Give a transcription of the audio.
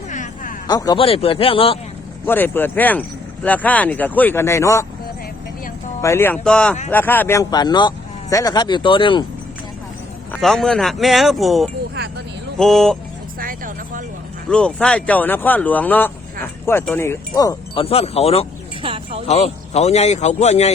เอาก็บ่ได้เปิดแพงเนาะบ่ได้เปิดแพงราคานี่ก็คุยกันได้เนาะ เปิดให้ไปเลี้ยงต่อ ไปเลี้ยงต่อราคาแบ่งปันเนาะใส่ละครับอีกตัวหนึ่ง25,000แม่เขาผู้ ผู้ค่ะตัวนี้ลูก ผู้ ลูกชายเจ้านครหลวงค่ะ ลูกชายเจ้านครหลวงเนาะอ่ะกล้วยตัวนี้โอ้อ่อนซ่อนเขาเนาะ ค่ะเขา เขาใหญ่เขาขั้วใหญ่